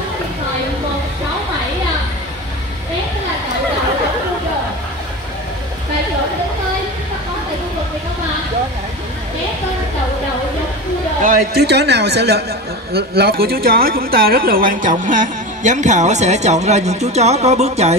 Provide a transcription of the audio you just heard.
Điện thoại 167 ạ. Bé tên là Đậu Đậu giống Poodle. Bạn chỗ đến ơi, chúng ta có tại khu vực này không ạ? Bé tên Đậu Đậu giống Poodle. Rồi chú chó nào sẽ lọt của chú chó chúng ta rất là quan trọng ha. Giám khảo sẽ chọn ra những chú chó có bước chạy.